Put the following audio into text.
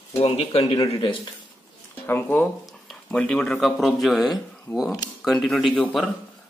वो होंगी continuity test. हमको मल्टीमीटर का प्रोब जो है वो कंटिन्यूटी के ऊपर।